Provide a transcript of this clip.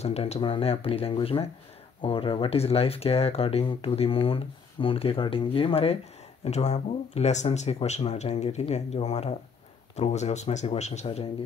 Sentence बनाना है अपनी language में। और what is life क्या है according to the moon, moon के अकॉर्डिंग, ये हमारे जो है वो लेसन से क्वेश्चन आ जाएंगे, ठीक है, जो हमारा प्रोज है उसमें से क्वेश्चन आ जाएंगे।